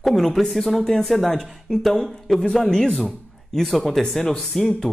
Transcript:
Como eu não preciso, eu não tenho ansiedade. Então, eu visualizo isso acontecendo, eu sinto.